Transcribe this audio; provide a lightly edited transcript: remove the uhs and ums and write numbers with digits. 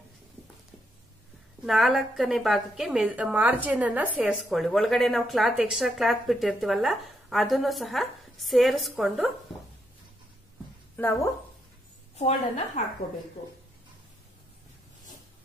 ನಾಲ್ಕನೇ ಭಾಗಕ್ಕೆ ಮಾರ್ಜಿನ್ ಅನ್ನ ಸೇರಿಸ್ಕೊಳ್ಳಿ. ಒಳಗಡೆ ನಾವು cloth extra cloth ಬಿಟ್ಟಿರ್ತೀವಲ್ಲ, ಅದನ್ನು ಸಹ ಸೇರಿಸ್ಕೊಂಡು ನಾವು ಫೋಲ್ಡ್ ಅನ್ನ ಹಾಕೋಬೇಕು.